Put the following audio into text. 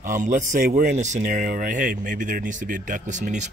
Let's say we're in a scenario, right? Hey, maybe there needs to be a ductless mini